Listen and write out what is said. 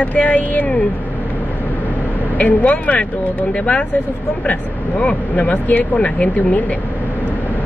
Ahí en Walmart o donde va a hacer sus compras. No, nada más quiere con la gente humilde.